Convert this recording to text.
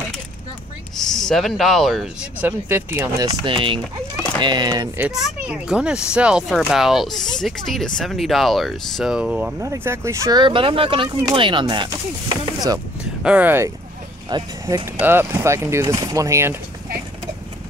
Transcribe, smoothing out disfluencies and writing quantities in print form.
$7, $7.50 on this thing, and it's gonna sell for about $60 to $70. So I'm not exactly sure, but I'm not gonna complain on that. So, all right, I picked up, if I can do this with one hand.